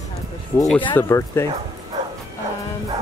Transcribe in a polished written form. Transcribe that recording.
What was the birthday?